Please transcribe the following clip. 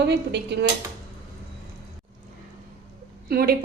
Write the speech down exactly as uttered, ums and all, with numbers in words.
பிடிக்குங்க. மூடி.